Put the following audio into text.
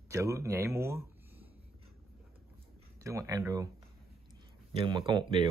Chữ nhảy múa trước mặt Andrew. Nhưng mà có một điều.